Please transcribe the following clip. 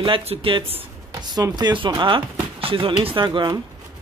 Like to get some things from her, she's on Instagram.